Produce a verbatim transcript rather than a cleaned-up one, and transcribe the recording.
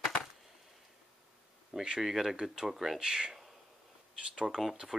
Make sure you got a good torque wrench. Just torque them up to forty.